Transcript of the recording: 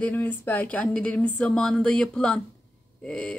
Belki annelerimiz zamanında yapılan.